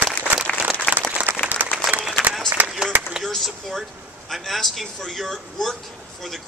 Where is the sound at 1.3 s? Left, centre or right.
Right.